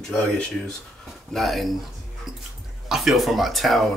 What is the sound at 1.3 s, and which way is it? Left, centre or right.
Speech, centre.